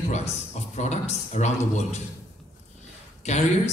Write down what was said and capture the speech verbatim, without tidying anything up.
Price of products around the world. Carriers.